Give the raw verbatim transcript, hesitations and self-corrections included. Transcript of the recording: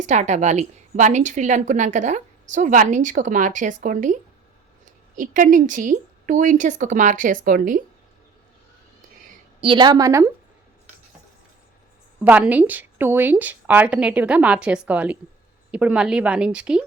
Start అవ్వాలి. One inch frill అనుకున్నాం కదా, సో వన్ ఇంచ్కి ఒక మార్క్ చేసుకోండి. ఇక్కడి నుంచి టూ ఇంచెస్కి ఒక మార్క్ చేసుకోండి. ఇలా మనం one inch, two inch ఆల్టర్నేటివ్గా mark చేసుకోవాలి. ఇప్పుడు మళ్ళీ వన్ ఇంచ్కి.